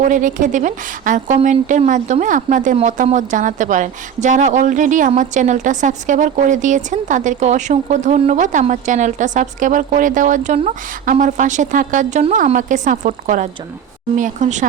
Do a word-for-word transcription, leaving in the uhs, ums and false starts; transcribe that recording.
করে রেখে দেবেন আর কমেন্টের মাধ্যমে আপনাদের মতামত জানাতে পারেন। যারা অলরেডি আমার চ্যানেলটা সাবস্ক্রাইবার করে দিয়েছেন তাদেরকে অসংখ্য ধন্যবাদ আমার চ্যানেলটা সাবস্ক্রাইবার করে দেওয়ার জন্য, আমার পাশে থাকার জন্য, আমাকে সাপোর্ট করার জন্য। আমি এখন।